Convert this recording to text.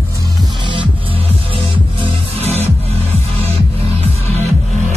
(no speech)